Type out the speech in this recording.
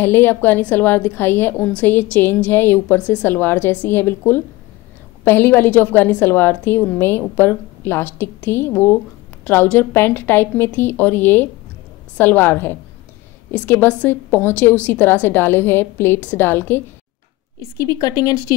पहले अफ़गानी सलवार दिखाई है उनसे ये चेंज है, ये ऊपर से सलवार जैसी है बिल्कुल। पहली वाली जो अफ़गानी सलवार थी उनमें ऊपर इलास्टिक थी, वो trouser pant type में थी और ये सलवार है। इसके बस पहुँचे उसी तरह से डाले हुए, प्लेट्स डाल के। इसकी भी cutting and stitching.